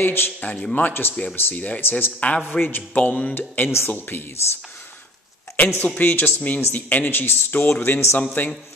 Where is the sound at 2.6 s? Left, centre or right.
Left.